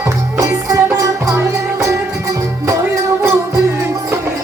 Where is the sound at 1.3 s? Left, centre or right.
Right.